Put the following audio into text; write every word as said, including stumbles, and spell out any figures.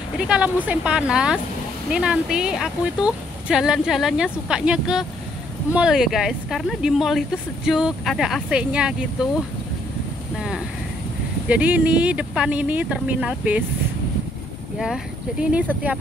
Jadi kalau musim panas, ini nanti aku itu jalan-jalannya sukanya ke mall ya guys, karena di mall itu sejuk, ada A C-nya gitu. Nah, jadi ini depan ini terminal bis ya. Jadi ini setiap